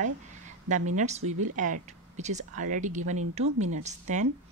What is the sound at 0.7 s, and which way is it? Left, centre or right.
Speech, right.